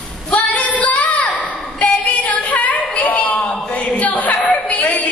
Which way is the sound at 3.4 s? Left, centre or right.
Left.